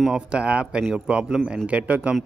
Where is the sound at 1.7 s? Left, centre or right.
Right.